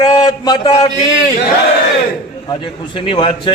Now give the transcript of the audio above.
ભારત માતા કી. આજે ખુશીની વાત છે.